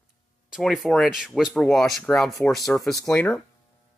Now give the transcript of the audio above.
24-inch Whisper Wash Ground Force Surface Cleaner.